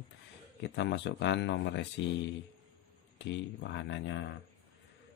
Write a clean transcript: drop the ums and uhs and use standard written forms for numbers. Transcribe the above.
Kita masukkan nomor resi di wahananya.